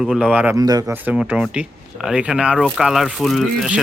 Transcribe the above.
গুলো আরামদায়ক আছে মোটামুটি। আর এখানে আরো কালারফুল।